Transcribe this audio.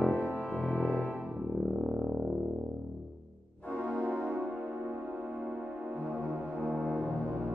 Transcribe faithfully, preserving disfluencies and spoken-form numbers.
(no speech)